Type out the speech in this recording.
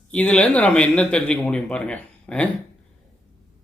இதுலேருந்து நம்ம என்ன தெரிஞ்சுக்க முடியும் பாருங்கள்.